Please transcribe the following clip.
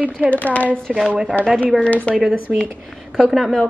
Sweet potato fries to go with our veggie burgers later this week. Coconut milk.